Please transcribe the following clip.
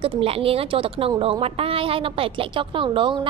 គឺទម្លាក់នាងចូលទៅក្នុងដងបាត់ដែរហើយនៅពេលធ្លាក់ចូលក្នុងដង។